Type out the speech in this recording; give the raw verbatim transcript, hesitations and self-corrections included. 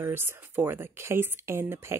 For the case and the package.